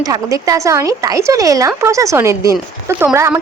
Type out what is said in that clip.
ঠাকুর দেখতে আসা হয়নি, তাই চলে এলাম প্রশাসনের দিন। তো তোমরা আমাকে।